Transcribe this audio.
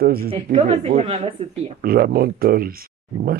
Entonces dije, ¿Cómo se llamaba su tío? Ramón Torres. Más.